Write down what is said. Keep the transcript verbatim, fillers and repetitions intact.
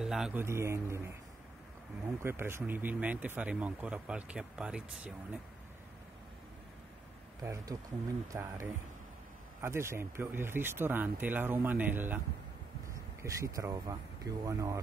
Lago di Endine. Comunque presumibilmente faremo ancora qualche apparizione per documentare ad esempio il ristorante La Romanella, che si trova più a nord.